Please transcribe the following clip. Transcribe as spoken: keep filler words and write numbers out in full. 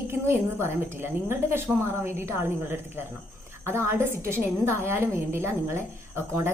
എന്ന് പറയാൻ പറ്റില്ല. നിങ്ങളുടെ വിഷമം മാറാൻ വേണ്ടിയിട്ട് ആൾ നിങ്ങളുടെ അടുത്തേക്ക് വരണം. അത് ആളുടെ സിറ്റുവേഷൻ എന്തായാലും വേണ്ടില്ല, നിങ്ങളെ കോൺടാക്ട്.